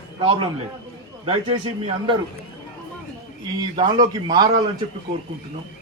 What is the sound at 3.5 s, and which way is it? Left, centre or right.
Speech, centre.